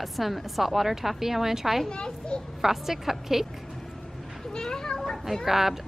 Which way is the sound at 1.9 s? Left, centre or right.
Left.